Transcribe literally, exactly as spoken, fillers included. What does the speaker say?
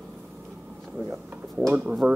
So we got forward, reverse.